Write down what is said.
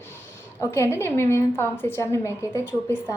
Okay అండి, నేను మేమేం ఫామ్స్ ఇచ్చాము మీకైతే చూపిస్తాను.